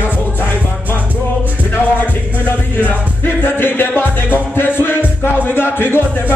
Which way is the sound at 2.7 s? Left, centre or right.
Left.